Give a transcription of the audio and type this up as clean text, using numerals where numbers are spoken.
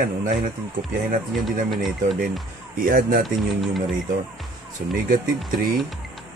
Unahin natin, kopyahin natin yung denominator, then i-add natin yung numerator. So, negative 3.